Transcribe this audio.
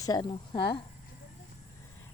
Sa ano, ha?